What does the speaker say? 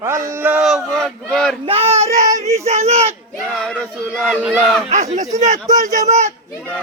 আল্লাহু আকবার। নারে রিসালাত। ইয়া রাসূলুল্লাহ। আহলে সুন্নাত ওয়াল জামাত।